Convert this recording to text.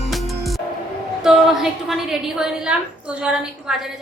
তো একটুখানি রেডি হয়ে নিলাম। তো জ্বর আমি একটু বাজারে।